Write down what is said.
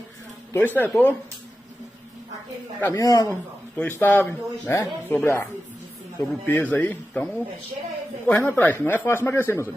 Tô caminhando, tô estável, né? Sobre o peso aí, estamos correndo atrás, que não é fácil emagrecer, meus amigos.